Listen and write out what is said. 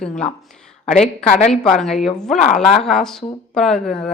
இருக்குங்களாம். அப்படியே கடல் பாருங்கள், எவ்வளோ அழகாக சூப்பராக இருக்குது.